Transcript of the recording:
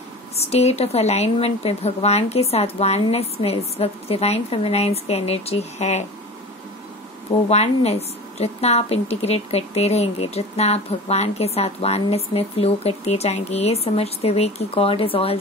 State of alignment में भगवान के साथ वननेस में इस वक्त डिवाइन फेमिनाइंस की एनर्जी है। वो वननेस जितना आप इंटीग्रेट करते रहेंगे, जितना आप भगवान के साथ वननेस में फ्लो करते जाएंगे, ये समझते हुए कि God is all.